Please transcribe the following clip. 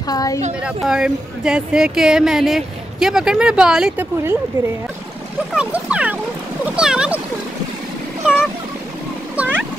हाय। और जैसे कि मैंने ये पकड़, मेरे बाल इतने पूरे लग रहे हैं।